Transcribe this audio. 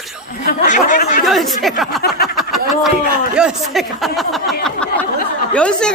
열쇠가. 열쇠가. 열쇠가.